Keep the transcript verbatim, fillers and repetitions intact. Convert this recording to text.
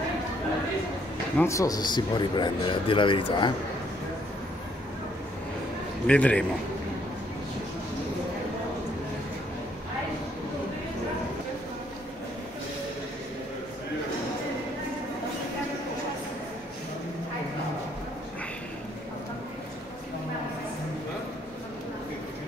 Non so se si può riprendere, a dire la verità, eh. Vedremo.